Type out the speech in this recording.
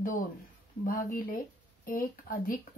2 भागिले 1 अधिक.